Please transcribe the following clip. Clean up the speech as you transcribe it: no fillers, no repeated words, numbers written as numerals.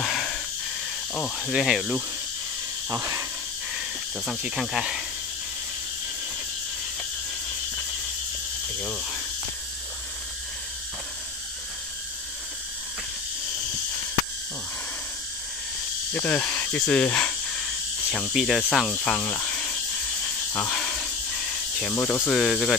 哦，这边还有路，好，走上去看看。哎呦，哦，这个就是墙壁的上方了，啊，全部都是这个。